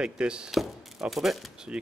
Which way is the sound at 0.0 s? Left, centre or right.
Centre.